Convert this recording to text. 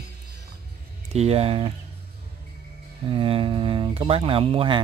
Thì các bác nào mua hàng.